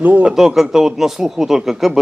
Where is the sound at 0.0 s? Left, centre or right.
Right.